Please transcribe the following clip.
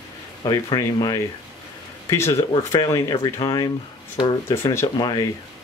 I'll be printing my pieces that were failing every time to finish up my